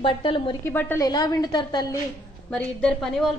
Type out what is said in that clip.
బట్టలు, మురికి బట్టలు ఎలా పిండుతారు తల్లి? మరి ఇద్దరు పని వాళ్ళు.